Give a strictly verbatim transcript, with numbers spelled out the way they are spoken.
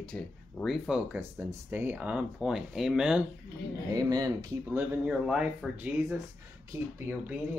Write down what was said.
To refocus and stay on point. Amen? Amen. Amen. Keep living your life for Jesus. Keep be obedient.